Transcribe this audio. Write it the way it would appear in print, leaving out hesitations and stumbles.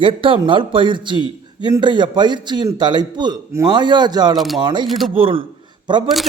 8ஆம் நாள் பயிற்சி. இன்றைய பயிற்சியின் தலைப்பு மாயாஜாலமான இடுபொருள். பிரபஞ்ச.